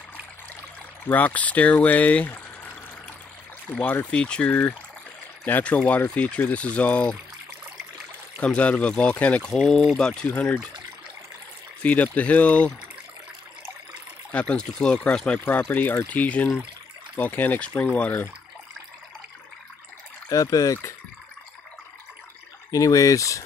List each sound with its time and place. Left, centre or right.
1.0 s speech: left
3.8 s speech: left
4.1 s speech: centre
8.4 s speech: centre
11.8 s speech: centre
14.3 s speech: centre
20.2 s speech: left
22.7 s speech: left